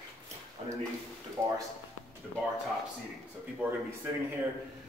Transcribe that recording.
Underneath the bar top seating. So people are going to be sitting here.